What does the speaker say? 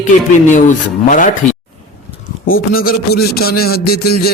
KP news Marathi. उपनगर police Thane हद्दीतील.